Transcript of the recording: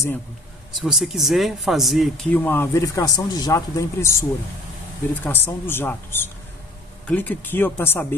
Exemplo, se você quiser fazer aqui uma verificação de jato da impressora, verificação dos jatos, clica aqui, ó, para saber.